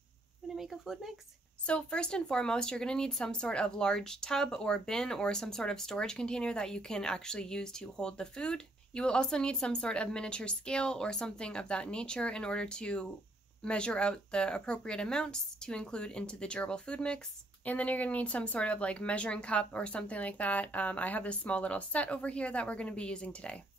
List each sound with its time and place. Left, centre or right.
0.6 s speech: centre
1.7 s speech: centre
17.6 s speech: left